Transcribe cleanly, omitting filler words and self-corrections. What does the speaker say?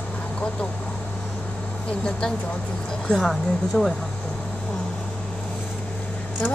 行嗰度喎，你特登阻住佢啊？佢行嘅，佢周圍行嘅。哦。有咩？